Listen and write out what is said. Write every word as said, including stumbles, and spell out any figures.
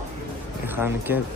Mexanika.